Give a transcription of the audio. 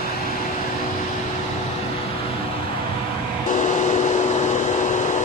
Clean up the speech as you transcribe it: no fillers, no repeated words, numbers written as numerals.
(no speech)